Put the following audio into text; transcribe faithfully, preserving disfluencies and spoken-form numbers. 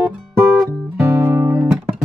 (no speech)